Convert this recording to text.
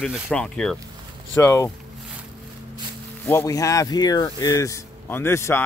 In the trunk here. So what we have here is on this side.